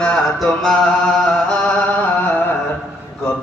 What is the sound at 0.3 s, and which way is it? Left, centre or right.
Mantra, centre.